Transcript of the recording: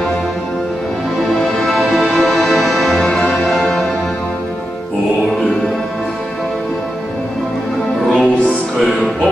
Поле, русское.